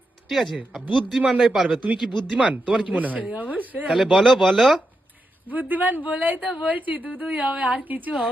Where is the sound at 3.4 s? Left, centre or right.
Left.